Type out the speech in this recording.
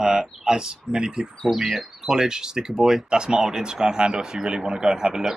As many people call me at college, Stickerboy. That's my old Instagram handle if you really want to go and have a look.